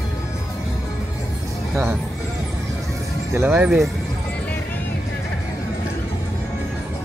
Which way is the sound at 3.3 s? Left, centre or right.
Right.